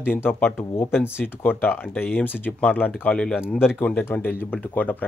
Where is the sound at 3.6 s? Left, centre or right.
Left.